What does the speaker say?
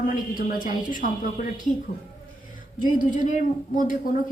মানে কি তোমরা চাইছো সম্পর্কটা ঠিক হোক। যদি দুজনের মধ্যে কোনো